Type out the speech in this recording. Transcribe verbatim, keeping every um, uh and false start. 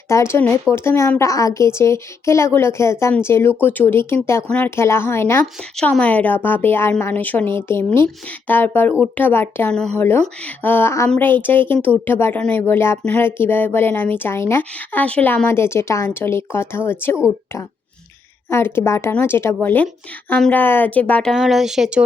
তার জন্যই প্রথমে আমরা আগে যে খেলাগুলো খেলতাম, যে লুকোচুরি, কিন্তু এখন আর খেলা হয় না সময়ের অভাবে, আর মানুষও নেই তেমনি। তারপর উঠা বাটানো হলো। আমরা এই জায়গায় কিন্তু উঠা বাটানোই বলে, আপনারা কীভাবে বলেন আমি জানি না। আসলে আমাদের যেটা আঞ্চলিক কথা হচ্ছে উঠা আর কি, বাটানো যেটা বলে। আমরা যে বাটানো হলো সে।